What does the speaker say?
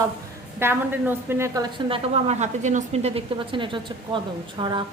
ডায়মন্ডের নোজপিনের কালেকশন দেখাবো। আমার হাতে যে নোজপিনটা দেখতে পাচ্ছেন এটা হচ্ছে কদম, ছড়া।